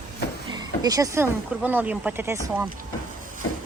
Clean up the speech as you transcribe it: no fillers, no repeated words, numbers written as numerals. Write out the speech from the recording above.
Yaşasın, kurban olayım patates soğan.